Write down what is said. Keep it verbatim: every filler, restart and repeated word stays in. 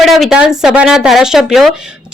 વિધાનસભાના ધારાસભ્યો.